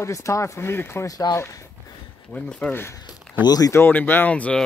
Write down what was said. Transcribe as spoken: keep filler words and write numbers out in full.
It's time for me to clinch out, win the third. Will he throw it in bounds? Uh,